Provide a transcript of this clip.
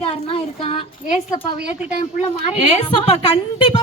யாருன்னா இருக்கான். ஏசப்பாவை ஏத்துக்கிட்டா என் புள்ள மாறி. ஏசப்பா கண்டிப்பா.